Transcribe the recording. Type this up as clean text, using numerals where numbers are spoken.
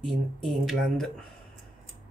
In England.